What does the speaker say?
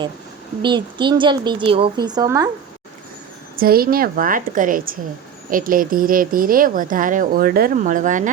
કિંજલ બીજી ઓફિસોમાં જઈને વાત કરે છે, એટલે ધીરે ધીરે વધારે ઓર્ડર મળવાના.